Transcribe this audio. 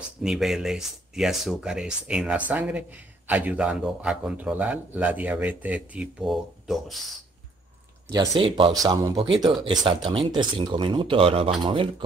Niveles de azúcares en la sangre, ayudando a controlar la diabetes tipo 2. Y así, pausamos un poquito, exactamente 5 minutos. Ahora vamos a ver.